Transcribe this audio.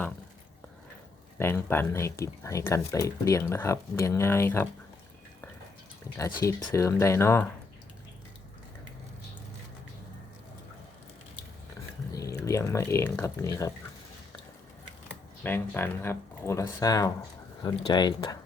อง แบ่งปันให้กินให้กันไปเลี้ยงนะครับ เลี้ยงง่ายครับ เป็นอาชีพเสริมได้เนาะ นี่เลี้ยงมาเองครับนี่ครับ แบ่งปันครับโคละซาวสนใจ